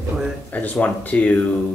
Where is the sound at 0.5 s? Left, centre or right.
Centre.